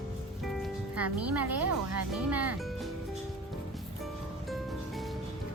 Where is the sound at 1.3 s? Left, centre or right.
Right.